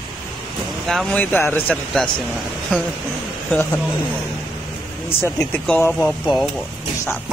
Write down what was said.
Kamu itu harus cerdas ya, Mas. Bisa diteko apa-apa kok. Sak.